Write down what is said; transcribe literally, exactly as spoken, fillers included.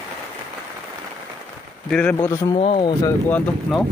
Dire ra ba to semua o sa kuan to, no?